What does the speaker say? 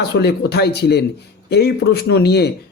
আসলে কোথায় ছিলেন? এই প্রশ্ন নিয়ে।